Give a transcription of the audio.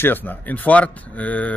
Чесно, інфаркт.